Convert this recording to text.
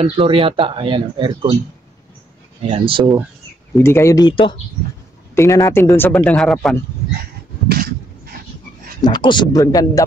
Floor yata. Ayan, oh, aircon. Ayan, so pwede kayo dito. Tingnan natin doon sa bandang harapan. Naku, sobrang ganda.